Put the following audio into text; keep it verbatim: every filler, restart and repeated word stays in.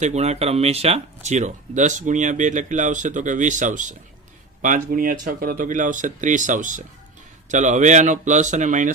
ગુણાકાર હંમેશા જીરો. દસ ગુણ્યા બે એટલે કેટલા આવશે? તો કે વીસ આવશે. પાંચ ગુણ્યા છ કરો તો કેટલા આવશે? ત્રીસ આવશે. ચાલો, હવે આનો પ્લસ અને માઇનસ.